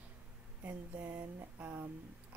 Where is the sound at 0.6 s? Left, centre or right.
Right.